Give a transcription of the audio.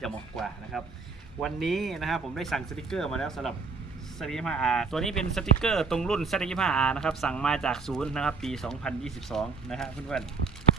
จะเหมาะกว่านะครับ วันนี้นะครับผมได้สั่งสติกเกอร์มาแล้วสำหรับ ZX25R ตัวนี้เป็นสติกเกอร์ตรงรุ่น ZX25R นะครับ สั่งมาจากศูนย์นะครับ ปี 2022 นะฮะเพื่อนๆ